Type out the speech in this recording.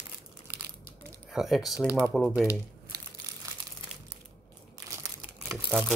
LX50B. Kita